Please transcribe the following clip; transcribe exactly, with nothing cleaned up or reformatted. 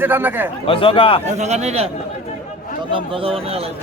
ওই জগা। তোর নাম জগা বানায়।